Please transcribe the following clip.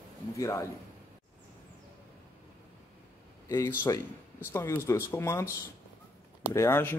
Vamos virar ali. É isso aí. Estão aí os dois comandos. Embreagem.